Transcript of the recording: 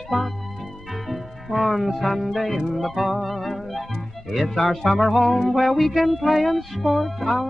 Spot on Sunday in the park. It's our summer home where we can play and sport. Our